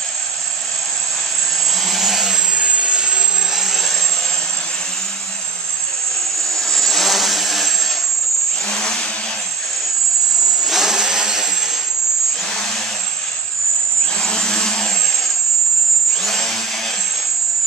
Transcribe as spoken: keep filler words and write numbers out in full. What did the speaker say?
(no speech)